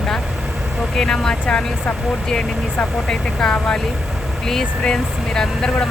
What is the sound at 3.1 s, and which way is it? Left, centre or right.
Speech, centre.